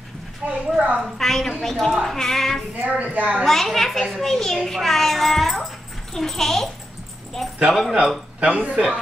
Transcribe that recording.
Hey, we're Find a week and a half. We narrowed it down. One half is for you, Shiloh. Kincaid. Tell him no. Tell him to sit.